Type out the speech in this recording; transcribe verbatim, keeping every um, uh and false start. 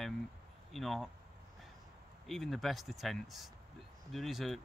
Um, you know, even the best of tents, there is a